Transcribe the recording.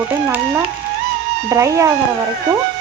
போட்டு நல்லா ட்ரை ஆகிற வரைக்கும்.